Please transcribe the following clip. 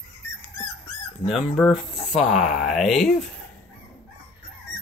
Number 5.